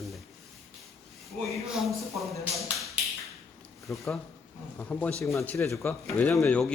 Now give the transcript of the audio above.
뭐 일요일에 한번 쓱 바르면 되는 거 아니야? 그럴까? 한 번씩만 칠해줄까? 왜냐면 여기.